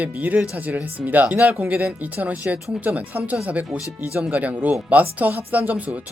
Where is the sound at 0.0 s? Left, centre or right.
Right.